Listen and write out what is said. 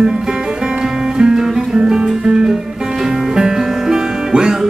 Well,